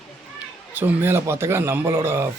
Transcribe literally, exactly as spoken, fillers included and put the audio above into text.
So மேலே பார்த்தாக்கா நம்மளோட.